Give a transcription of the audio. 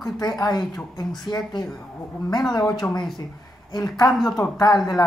Que usted ha hecho en 7 o menos de 8 meses, el cambio total de la